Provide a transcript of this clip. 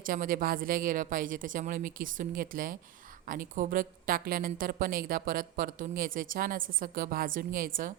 त्याच्यामध्ये भाजल्या गेलं पाहिजे, त्याच्यामुळे मी किसून घेतलं आहे. आणि खोबरं टाकल्यानंतर पण एकदा परत परतून घ्यायचं आहे. छान असं सगळं भाजून घ्यायचं.